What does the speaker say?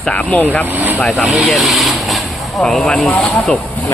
3 โมงครับบ่าย3 โมงเย็น ของวันศุกร์